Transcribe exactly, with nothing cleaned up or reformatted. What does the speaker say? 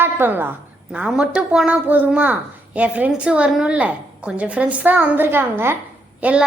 Start பண்ணலாம். நான் மட்டும் போனால் போதுமா? என் ஃப்ரெண்ட்ஸும் வரணும்ல. கொஞ்சம் ஃப்ரெண்ட்ஸ் தான் வந்திருக்காங்க. எல்லா.